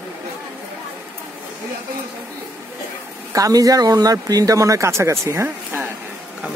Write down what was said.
কামিজ আর ওড়নার প্রিন্টটা মনে হয় কাছাকাছি। হ্যাঁ। হ্যাঁ।